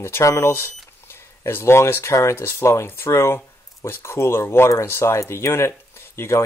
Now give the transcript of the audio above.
The terminals. As long as current is flowing through with cooler water inside the unit, you're going